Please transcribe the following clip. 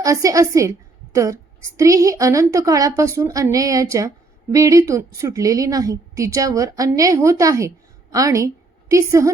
असे असेल तर स्त्री ही अनंत काळापासून अन्यायाच्या बेडीतून सुटलेली नाही. तिच्यावर अन्याय होत आहे आणि ती सहन.